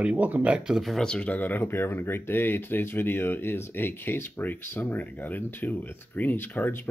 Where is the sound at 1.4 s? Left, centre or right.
Left.